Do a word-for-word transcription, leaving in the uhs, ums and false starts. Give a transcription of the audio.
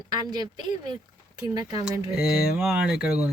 అని చెప్పి మీరు కింద కామెంట్. ఏమో, ఆడ ఇక్కడ.